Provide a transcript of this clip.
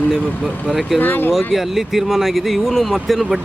ಬರೋಕ್ಕೆ ಹೋಗಿ ಅಲ್ಲಿ ತೀರ್ಮಾನ ಆಗಿದೆ. ಇವನು ಮತ್ತೇನು ಬಡ್ಡಿ.